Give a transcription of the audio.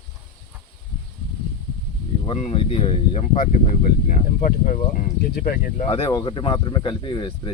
One ఇది M45 కలిపిన. M45 KG ప్యాకెట్లో. అదే ఒకటి మాత్రమే కలిపి స్ప్రే.